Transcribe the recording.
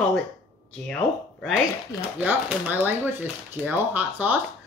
Call it jiao, right? Yep. Yep. In my language, it's jiao hot sauce.